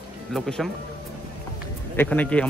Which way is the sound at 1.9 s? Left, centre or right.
Centre.